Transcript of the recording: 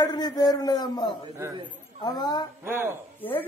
నీ పేరున్నదమ్మా. అవా ఏ.